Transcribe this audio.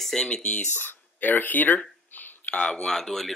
Sent me this air heater. We're gonna do a little.